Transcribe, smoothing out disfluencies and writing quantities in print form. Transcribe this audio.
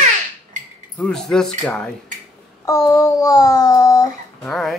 Who's this guy? Oh. All right.